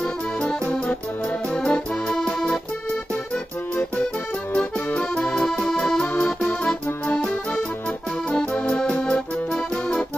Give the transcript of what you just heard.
(no speech)